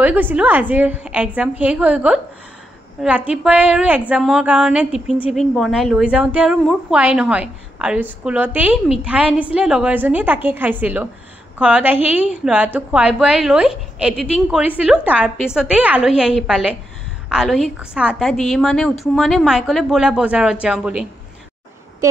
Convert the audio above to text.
লৈ গৈছিলোঁ। আজিৰ এক্সাম শেষ হৈ গ'ল। ৰাতিপুৱাই আৰু এক্সামৰ কাৰণে টিফিন চিফিন বনাই লৈ যাওঁতে আৰু মোৰ খোৱাই নহয়, আৰু স্কুলতেই মিঠাই আনিছিলে লগৰ এজনীয়ে, তাকে খাইছিলোঁ। ঘৰত আহি ল'ৰাটোক খুৱাই বোৱাই লৈ এডিটিং কৰিছিলোঁ। তাৰপিছতেই আলহী আহি পালে। আলহীক চাহ তাহ দি মানে উঠোঁ মানে মায়ে ক'লে, ব'লা বজাৰত যাওঁ বুলি।